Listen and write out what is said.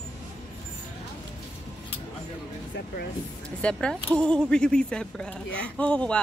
Zebras. Zebra? Oh, really zebra? Yeah. Oh, wow.